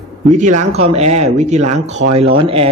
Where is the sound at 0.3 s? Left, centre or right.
Right.